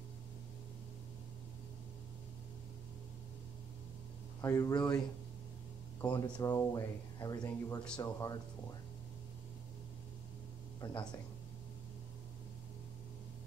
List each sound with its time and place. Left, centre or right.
4.4 s speech: centre
5.9 s speech: centre
10.8 s speech: centre